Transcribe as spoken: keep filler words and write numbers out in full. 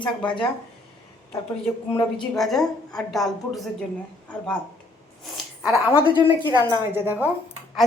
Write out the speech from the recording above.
শাক ভাজা, তারপরে যে কুমড়া বিচি ভাজা আর ডাল পুটুসের জন্য, আর ভাত। আর আমাদের জন্য কি রান্না হয়েছে দেখো। আজ।